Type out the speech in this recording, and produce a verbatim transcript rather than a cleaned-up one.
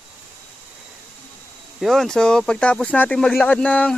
Yun, so pagtapos natin maglakad ng